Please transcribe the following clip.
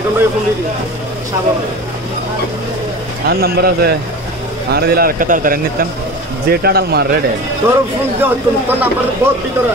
Phone দি। আর number আছে, আঁরে দিলে আর এক্কা তাড়াতাড়ি নিতাম। যে টাডাল মার রে। তোর ফোন দে, তোর নাম্বার বহুত ভিতরে।